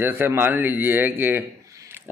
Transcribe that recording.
जैसे मान लीजिए कि।